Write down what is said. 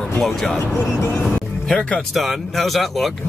A blowjob. Haircut's done. How's that look?